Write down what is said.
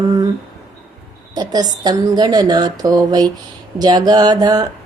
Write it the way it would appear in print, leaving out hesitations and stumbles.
ततस्तं गणनाथो वै जगाद।